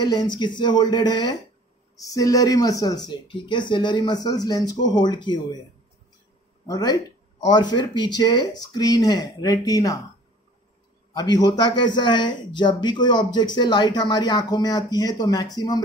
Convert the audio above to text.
Lens किससे holded है? Ciliary muscle से, ठीक है। Ciliary muscles lens को होल्ड किए हुए हैं, ऑलराइट। और फिर पीछे स्क्रीन है, रेटिना। अभी होता कैसा है, जब भी कोई ऑब्जेक्ट से लाइट हमारी आंखों में आती है तो मैक्सिमम।